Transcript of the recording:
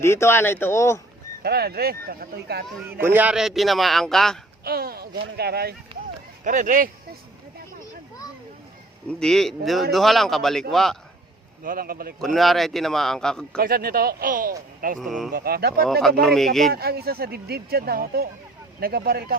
Dito, ana ito, oh. Tara na, Dre. Kakatoy-katoy na. Kunyari, tinamaan ka. Oh, ganun ka, aray. Kare, Dre. Hindi, duha lang kabalik wa. Duha lang kabalik. Kunyari, tinamaan ka. Pagsad nito, oh. Tapos tumumba ka. Dapat nagabaril ka pa ang isa sa dibdib, Chad, na ito. Nagabaril ka.